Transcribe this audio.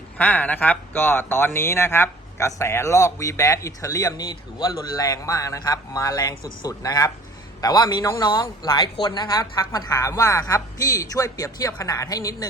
15 นะครับ ก็ตอนนี้นะครับ กระแสรอก V-Bass Ethereum นี่ถือว่ารุนแรงมากนะครับ มาแรงสุดๆนะครับ แต่ว่ามีน้องๆหลายคนนะครับ ทักมาถามว่าครับ พี่ช่วยเปรียบเทียบขนาดให้นิดนึง